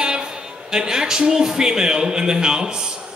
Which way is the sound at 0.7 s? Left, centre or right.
Centre.